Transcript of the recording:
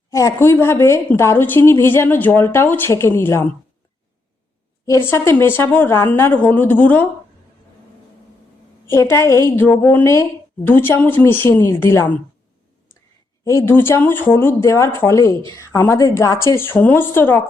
একইভাবে দারুচিনি ভেজানো জলটাও ছেঁকে নিলাম। এর সাথে মেশাবো রান্নার হলুদ গুঁড়ো। এটা এই দ্রবণে 2 চামচ মিশিয়ে দিলাম। এই 2 চামচ হলুদ দেওয়ার ফলে আমাদের গাছের সমস্ত রকম।